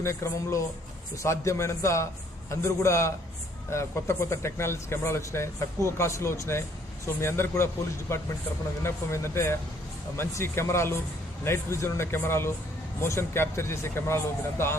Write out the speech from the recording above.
క్రమంలో సాధ్యమైనంత అందరూ కూడా కొత్త కొత్త టెక్నాలజీ కెమెరాలు వచ్చినాయి, తక్కువ కాస్ట్లో వచ్చినాయి. సో మీ అందరు కూడా పోలీస్ డిపార్ట్మెంట్ తరఫున విన్నపం ఏంటంటే మంచి కెమెరాలు, నైట్ విజన్ ఉన్న కెమెరాలు, మోషన్ క్యాప్చర్ చేసే కెమెరాలు మీరంతా.